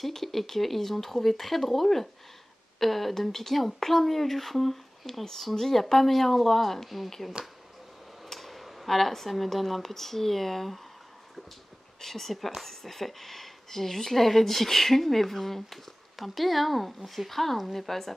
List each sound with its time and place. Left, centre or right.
0.0 s speech: centre
7.4 s speech: right
8.3 s speech: centre
12.0 s speech: centre